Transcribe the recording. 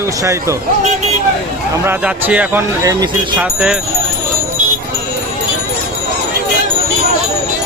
উৎসাহিত। আমরা যাচ্ছি এখন এই মিছিল সাথে।